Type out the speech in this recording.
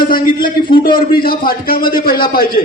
सांगितलं की फूट over bridge हा फाटकामध्ये पहिला पाहिजे.